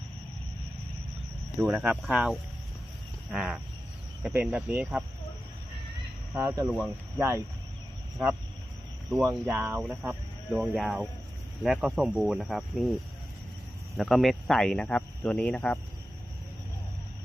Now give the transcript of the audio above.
ดูนะครับข้าว จะเป็นแบบนี้ครับ ข้าวจะรวงใหญ่ นะครับ รวงยาวนะครับรวงยาว และก็สมบูรณ์นะครับ นี่ แล้วก็เม็ดใสนะครับ ตัวนี้นะครับ